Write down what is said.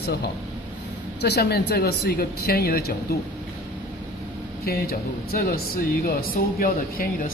设好。这下面这个是一个偏移的角度，偏移角度，这个是一个收标的偏移的。